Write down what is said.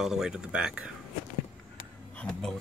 All the way to the back on both.